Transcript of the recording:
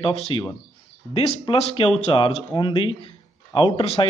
Of C1. This plus Q charge on the outer side.